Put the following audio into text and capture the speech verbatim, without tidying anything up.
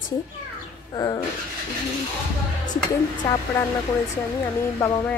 Chicken চাপ রান্না করেছি আমি আমি বাবা মা।